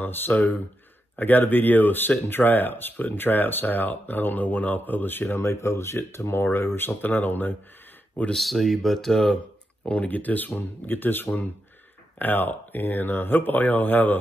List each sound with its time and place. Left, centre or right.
0.0 s speech: left
1.1 s speech: left
6.9 s speech: left
8.4 s speech: centre
9.8 s speech: left